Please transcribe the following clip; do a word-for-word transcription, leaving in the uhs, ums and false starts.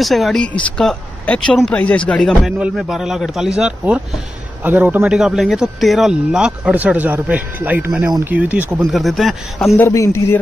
गाड़ी इसका ex showroom price है इस गाड़ी का मैनुअल में बारह लाख अड़तालीस हज़ार और अगर ऑटोमेटिक आप लेंगे तो तेरह लाख अड़सठ हज़ार रुपये। लाइट मैंने ऑन की हुई थी, इसको बंद कर देते हैं। अंदर भी इंटीरियर।